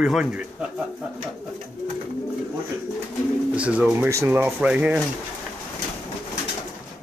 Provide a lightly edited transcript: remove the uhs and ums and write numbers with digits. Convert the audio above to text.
300. This is old Mission Loft right here.